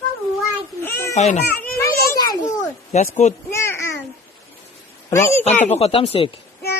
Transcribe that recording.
أين؟ يسكت. نعم. أنت فقط تمسك.